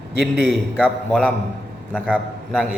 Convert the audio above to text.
ยินดีกับหมอลำนะครับนางเอก